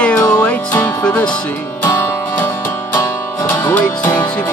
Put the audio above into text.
Waiting for the sea, waiting to be.